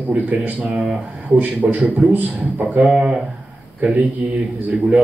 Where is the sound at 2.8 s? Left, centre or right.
Centre.